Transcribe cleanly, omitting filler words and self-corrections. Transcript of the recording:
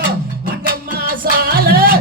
அங்கம்மா சால.